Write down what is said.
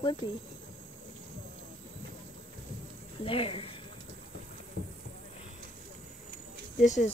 Lippy. There. This is